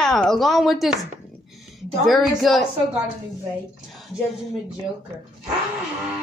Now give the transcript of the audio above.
Along with this very good. Also got a new bait, Judgment Joker.